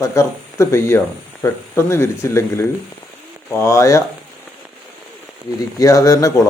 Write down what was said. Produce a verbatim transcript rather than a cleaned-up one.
തകർത്ത് പെയ്യാണ്. പെട്ടെന്ന് വിരിച്ചില്ലെങ്കിൽ പായ വിരിക്കാതെ തന്നെ കുളം.